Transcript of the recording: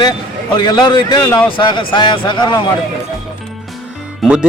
ಅವ್ರಿಗೆಲ್ಲರೂ ರೀತಿಯ ನಾವು ಸಹಾಯ ಸಹಕಾರ ನಾವು ಮಾಡ್ತೇವೆ. ಮುದ್ದೆ.